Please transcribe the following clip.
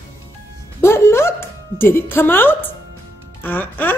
But look, did it come out? Uh-uh.